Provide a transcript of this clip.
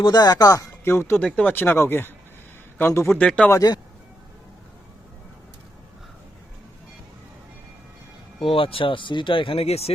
বোধহয় একা, কেউ তো দেখতে পাচ্ছি না কাউকে, কারণ দুপুর 1:30 বাজে। ও আচ্ছা, সিঁড়িটা এখানে গিয়ে শেষ।